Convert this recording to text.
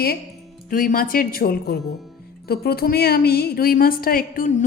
রুই মাছের ঝোল করব। তো প্রথমে আমি রুই মাছটা একটু।